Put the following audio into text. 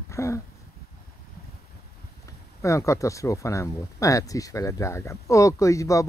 Hát, olyan katasztrófa nem volt. Mehetsz is vele, drágám. Okos baba.